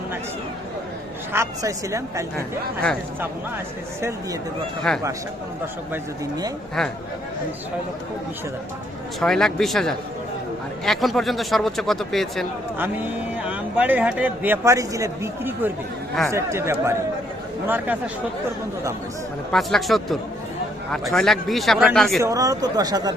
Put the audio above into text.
রাখছি। 7 চাইছিলাম কাল থেকে, আজকে চাবো না, আজকে সেল দিয়ে দেবো একটা। খুব আশা, কোনো দর্শক ভাই যদি নেয়, আমি 6,20,000 টাকা। 6,20,000। আর এখন পর্যন্ত সর্বোচ্চ কত পেয়েছেন? আমি আমবাড়ির হাটে ব্যাপারী যেটা বিক্রি করবে, চারটে ব্যাপারী, ওনার কাছে 70 পর্যন্ত দাম হয়েছে। মানে 5,70,000 আর 6,20,000 আপনার টার্গেট। ওনারও তো 10,000।